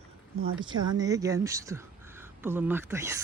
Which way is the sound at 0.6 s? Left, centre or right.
Centre.